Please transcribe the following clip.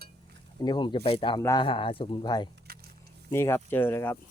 อันนี้ผมจะไปตามล่าหาสมุนไพร นี่ครับเจอแล้วครับ